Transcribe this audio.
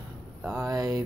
I